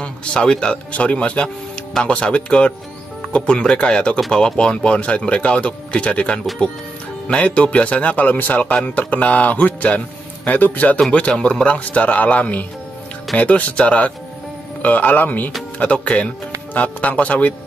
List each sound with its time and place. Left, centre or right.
0.0 s a man's voice: left
15.8 s speech: left